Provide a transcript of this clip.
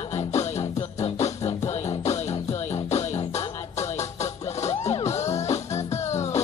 Coy, coy, coy, coy, coy, coy, coy.